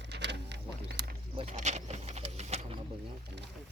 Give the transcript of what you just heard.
บ่ชัดขนาดใด เข้ามาเบิ่งนำกันนะ